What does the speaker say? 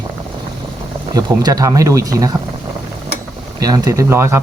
เดี๋ยวผมจะทำให้ดูอีกทีนะครับ เป็นอันเสร็จเรียบร้อยครับ